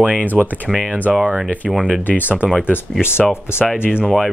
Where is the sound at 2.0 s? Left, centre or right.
Left.